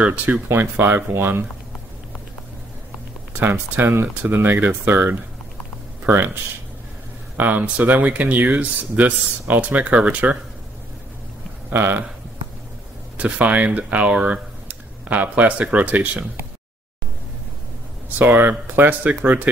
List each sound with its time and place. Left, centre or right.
0.0 s speech: right
0.3 s speech: right
3.3 s speech: right
7.3 s speech: right
11.7 s speech: right
13.2 s speech: right
18.1 s speech: right